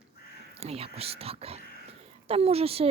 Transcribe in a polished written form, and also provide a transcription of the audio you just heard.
Якось так. Та може ще.